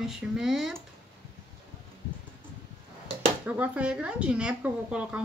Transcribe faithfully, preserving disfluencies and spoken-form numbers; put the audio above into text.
Enchimento. Eu gosto de fazer grandinho, né? Porque eu vou colocar um.